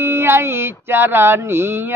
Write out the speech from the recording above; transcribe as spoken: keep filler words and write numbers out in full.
आई चरनिया।